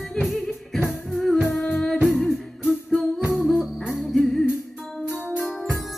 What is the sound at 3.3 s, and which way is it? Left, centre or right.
Music, centre.